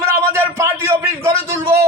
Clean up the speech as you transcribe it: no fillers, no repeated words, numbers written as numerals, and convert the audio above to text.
আমাদের party office গড়ে তুলবো।